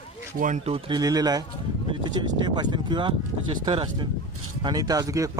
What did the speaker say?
1 2 3 लिहिलेलं आहे, म्हणजे त्याचे स्टेप असतील किंवा त्याचे स्तर असतील. आणि इथं अजून एक.